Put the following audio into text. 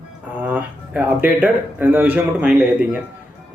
Updated இந்த விஷயம் மட்டும் மைண்டில் ஏற்றிங்க.